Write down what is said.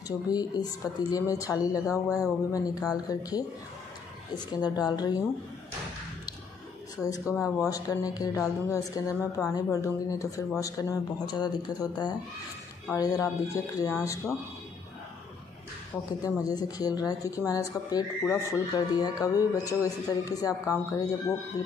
जो भी इस पतीले में छाली लगा हुआ है वो भी मैं निकाल करके इसके अंदर डाल रही हूँ। सो इसको मैं वॉश करने के लिए डाल दूँगी और इसके अंदर मैं पानी भर दूँगी, नहीं तो फिर वॉश करने में बहुत ज़्यादा दिक्कत होता है। और इधर आप देखिए क्रियांश को, वो कितने मज़े से खेल रहा है, क्योंकि मैंने इसका पेट पूरा फुल कर दिया है। कभी भी बच्चों को इसी तरीके से आप काम करें जब वो।